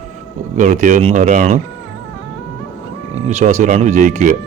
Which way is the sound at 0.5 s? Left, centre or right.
Right.